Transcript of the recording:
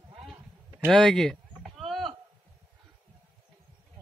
इधर देखिए।